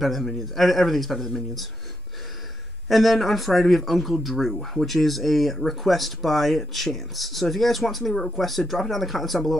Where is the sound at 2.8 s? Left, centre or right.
Centre.